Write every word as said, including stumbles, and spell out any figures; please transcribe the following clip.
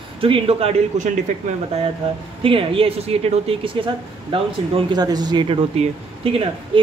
जो कि endocardial cushion defect में बताया था, ठीक है ना। ये एसोसिएटेड होती है किसके साथ, डाउन सिंड्रोम के साथ एसोसिएटेड होती है, ठीक है ना।